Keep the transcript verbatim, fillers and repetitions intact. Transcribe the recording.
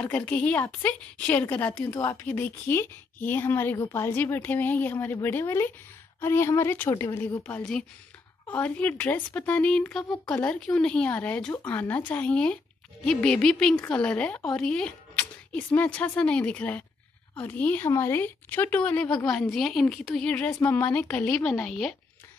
करके ही आपसे शेयर कराती हूँ। तो आप ये देखिए, ये हमारे गोपाल जी बैठे हुए हैं, ये हमारे बड़े वाले और ये हमारे छोटे वाले गोपाल जी। और ये ड्रेस पता नहीं इनका वो कलर क्यों नहीं आ रहा है जो आना चाहिए। ये baby pink colour है और ये इसमें अच्छा सा नहीं दिख रहा है। और ये हमारे छोटू वाले भगवान जी हैं, इनकी तो ये ड्रेस मम्मा ने कल ही बनाई है।